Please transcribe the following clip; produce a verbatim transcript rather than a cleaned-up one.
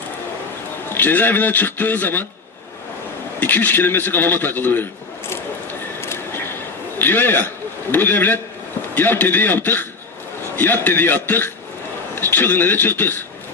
Cezaevinden çıktığı zaman iki üç kelimesi kafama takıldı benim. Diyor ya, bu devlet yap dedi yaptık, yat dedi yattık, çıkın dedi çıktık.